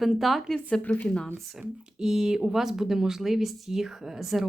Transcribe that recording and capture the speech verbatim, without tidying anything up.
пентаклів — це про фінанси. І у вас буде можливість їх е, заробити.